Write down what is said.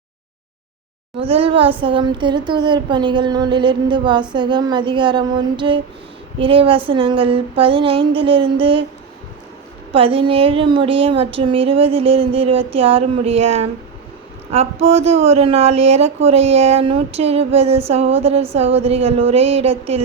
முதல் வாசகம் திருத்தூதர் பணிகள் நூலிலிருந்து வாசகம். அதிகாரம் 1, இறைவசனங்கள் 15-17 முடிய மற்றும் 20-26 முடிய. அப்போது ஒரு நாள் ஏறக்குறைய 170 சகோதரர் சகோதரிகள் ஒரே இடத்தில்.